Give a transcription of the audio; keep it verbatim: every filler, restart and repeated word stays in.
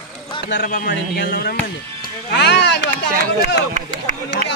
బాబు, మన ఇంటికి వెళ్దాం రమ్మని.